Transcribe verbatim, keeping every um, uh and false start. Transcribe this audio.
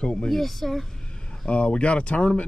Colt man? Yes, sir. Uh, we got a tournament.